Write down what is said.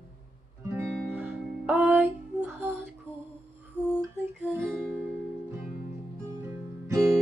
Are you a hardcore hooligan?